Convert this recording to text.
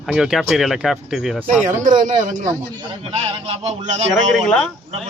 அங்கே கேஃப்டீரியாவில் இறங்குறதுன்னா இறங்கலாமா? இறங்குறீங்களா?